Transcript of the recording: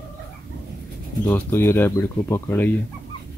दोस्तों ये रैबिट को पकड़ रही है।